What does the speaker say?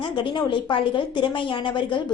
கடின உழைப்பாளிகள், திறமையானவர்கள்.